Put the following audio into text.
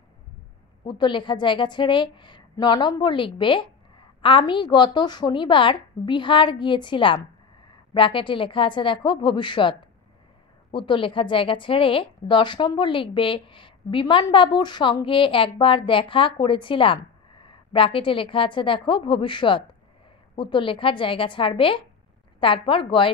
উত্তর লেখার জায়গা ছেড়ে 9 নম্বর লিখবে, আমি গত শনিবার বিহার গিয়েছিলাম। ব্র্যাকেটে লেখা আছে দেখো ভবিষ্যৎ। উত্তর লেখার জায়গা ছেড়ে 10 নম্বর লিখবে, বিমানবাবুর সঙ্গে একবার দেখা করেছিলাম। ব্র্যাকেটে লেখা আছে দেখো ভবিষ্যৎ। উত্তর লেখার জায়গা ছাড়বে। তারপর গয়ের।